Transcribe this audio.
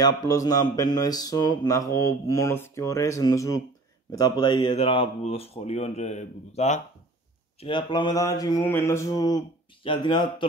Απλώς να μπαίνω έσω, να έχω μόνο 2 ώρες, ενώ σου μετά από τα ιδιαίτερα από το σχολείο και που τούτα. Και απλά μετά να κοιμούμαι, ενώ σου γιατί να.